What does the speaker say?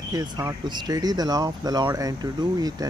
his heart to study the law of the Lord and to do it.